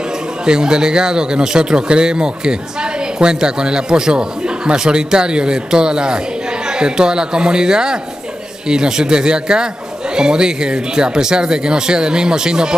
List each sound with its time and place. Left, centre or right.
0.5 s speech: centre